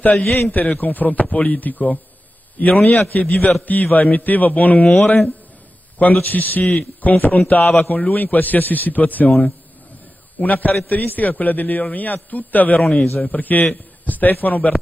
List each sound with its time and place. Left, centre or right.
0.0 s a man's voice: left
10.4 s a man's voice: left